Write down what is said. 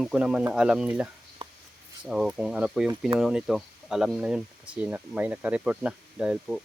Ko naman na alam nila. So kung ano po yung pinuno nito, alam na yun kasi may naka-report na dahil po.